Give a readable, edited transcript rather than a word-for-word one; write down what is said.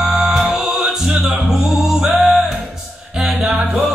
to the movies and I go.